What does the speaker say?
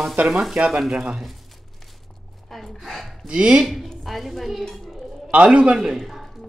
मोहतरमा क्या बन रहा है? आलू। जी? आलू बन रहे हैं। आलू बन रहे हैं।